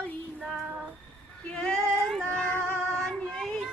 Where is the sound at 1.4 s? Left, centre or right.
Centre.